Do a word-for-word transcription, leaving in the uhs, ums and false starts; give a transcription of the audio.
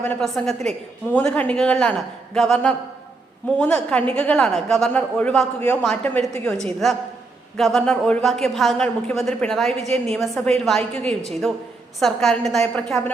പ്രസംഗത്തിലെ മൂന്ന് ഖണ്ഡികകളിലാണ് ഗവർണർ മൂന്ന് ഖണ്ഡികകളാണ് ഗവർണർ ഒഴിവാക്കുകയോ മാറ്റം വരുത്തുകയോ ചെയ്തത്. ഗവർണർ ഒഴിവാക്കിയ ഭാഗങ്ങൾ മുഖ്യമന്ത്രി പിണറായി വിജയൻ നിയമസഭയിൽ വായിക്കുകയും ചെയ്തു. സർക്കാരിന്റെ നയപ്രഖ്യാപനം.